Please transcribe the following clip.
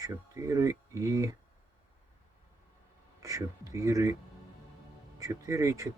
4 і 4, 4 і